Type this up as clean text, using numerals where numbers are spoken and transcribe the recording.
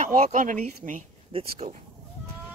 Walk underneath me. Let's go.